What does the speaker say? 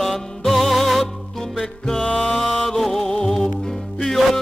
Tu pecado. Yo.